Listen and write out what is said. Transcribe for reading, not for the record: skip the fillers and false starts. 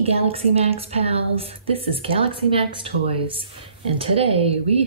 Galaxy Max pals, this is Galaxy Max Toys, and today we